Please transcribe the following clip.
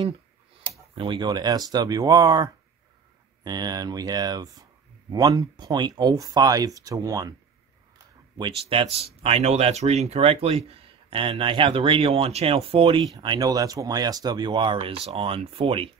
And we go to SWR, and we have 1.05 to 1, which that's, I know that's reading correctly. And I have the radio on channel 40. I know that's what my SWR is on 40.